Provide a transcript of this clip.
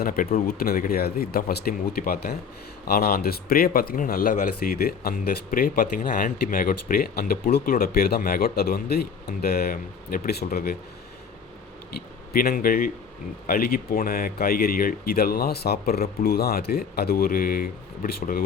நான் பெட்ரோல் ஊற்றுனது கிடையாது. இதுதான் ஃபஸ்ட் டைம் ஊற்றி பார்த்தேன். ஆனால் அந்த ஸ்ப்ரே பார்த்திங்கன்னா நல்லா வேலை செய்யுது. அந்த ஸ்ப்ரே பார்த்திங்கன்னா ஆன்டி மேகோட் ஸ்ப்ரே. அந்த புழுக்களோட பேர் தான் மேகோட். அது வந்து அந்த எப்படி சொல்கிறது, பிணங்கள், அழுகிப்போன காய்கறிகள் இதெல்லாம் சாப்பிட்ற புழு தான் அது. அது ஒரு எப்படி சொல்கிறது,